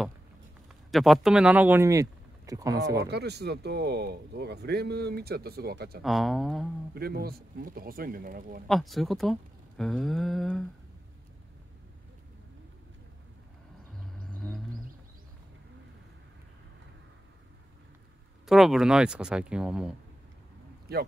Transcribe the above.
じゃあパッと目7号に見える可能性がある。分かる人だとどうか、フレーム見ちゃったらすぐ分かっちゃう。あフレームももっと細いんで7号はね。あ、そういうこと。へえ。トラブルないですか最近はもう。いや。